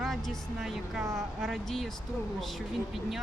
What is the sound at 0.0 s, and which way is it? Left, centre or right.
A woman's voice, centre.